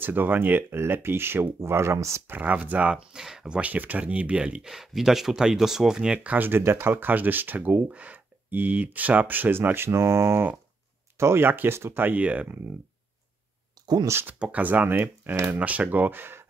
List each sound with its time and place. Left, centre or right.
0.0 s speech: right
2.3 s speech: right
6.1 s speech: right
11.4 s speech: right
13.8 s a sound: right
14.2 s speech: right